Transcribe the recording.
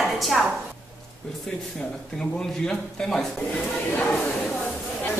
Tchau. Perfeito, senhora. Tenha um bom dia. Até mais.